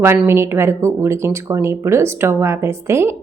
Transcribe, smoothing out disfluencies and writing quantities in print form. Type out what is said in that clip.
1 minute వరకు ఉడికించుకొని ఇప్పుడు స్టవ్ ఆపేస్తే.